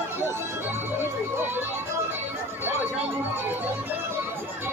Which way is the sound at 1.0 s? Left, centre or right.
Right.